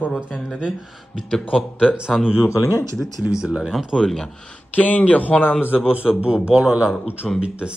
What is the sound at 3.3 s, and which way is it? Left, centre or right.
Speech, centre.